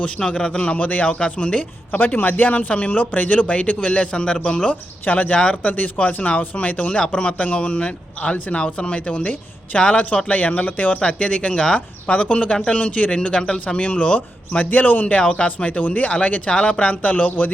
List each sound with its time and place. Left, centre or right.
0.0 s a man's voice: centre
2.0 s a man's voice: left
5.4 s a man's voice: centre
5.7 s a man's voice: left
11.0 s a man's voice: centre
14.5 s a man's voice: left
15.0 s a man's voice: centre
15.4 s a man's voice: left